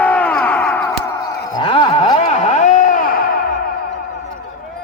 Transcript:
ఆహాహా.